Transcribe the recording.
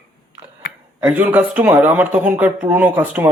একজন কাস্টমার, আমার তখনকার পুরনো কাস্টমার।